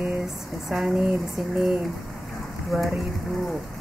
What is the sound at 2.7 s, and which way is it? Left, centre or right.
Speech, centre.